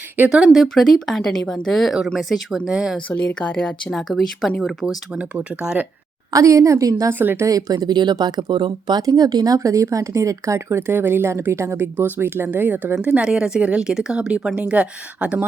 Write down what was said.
இதை தொடர்ந்து பிரதீப் ஆண்டனி வந்து ஒரு மெசேஜ் ஒன்று சொல்லியிருக்காரு. அர்ச்சனாக்கு விஷ் பண்ணி ஒரு போஸ்ட் ஒன்று போட்டிருக்காரு. அது என்ன அப்படின்னு தான் சொல்லிட்டு இப்போ இந்த வீடியோவில் பார்க்க போகிறோம். பார்த்தீங்க அப்படின்னா பிரதீப் ஆண்டனி ரெட் கார்டு கொடுத்து வெளியில் அனுப்பிட்டாங்க பிக் பாஸ் வீட்டிலேருந்து. இதை தொடர்ந்து நிறைய ரசிகர்கள் எதுக்காக அப்படி பண்ணீங்க, அது